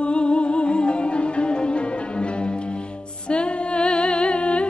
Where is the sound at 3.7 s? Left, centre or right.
Left.